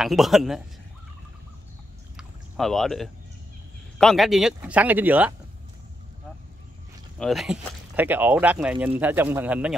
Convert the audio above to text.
Thẳng bên á. Thôi bỏ được. Có một cách duy nhất, sắn ở chính giữa. Rồi thấy cái ổ đất này nhìn ở trong màn hình nó nhỏ.